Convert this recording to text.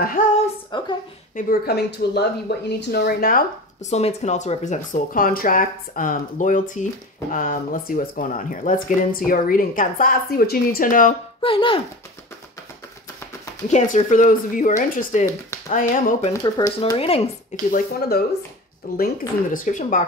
House. Okay. Maybe we're coming to a love you what you need to know right now. The soulmates can also represent soul contracts, loyalty. Let's see what's going on here. Let's get into your reading. Cancer, see what you need to know right now. And Cancer, for those of you who are interested, I am open for personal readings. If you'd like one of those, the link is in the description box.